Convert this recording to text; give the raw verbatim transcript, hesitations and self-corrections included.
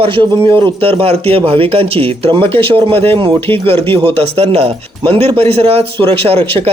पार्श्वभूमीवर उत्तर भारतीय भाविकांची त्र्यंबकेश्वरमध्ये मोठी गर्दी होत असताना मंदिर परिसरात सुरक्षा रक्षकांनी.